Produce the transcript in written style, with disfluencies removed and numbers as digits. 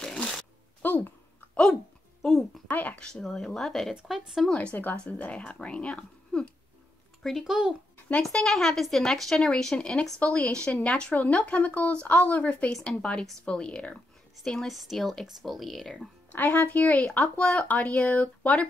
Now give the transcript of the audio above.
Oh, oh, oh. I actually love it. It's quite similar to the glasses that I have right now. Pretty cool. Next thing I have is the Next Generation In Exfoliation Natural No Chemicals All Over Face and Body Exfoliator. Stainless Steel Exfoliator. I have here a Aqua Audio Water.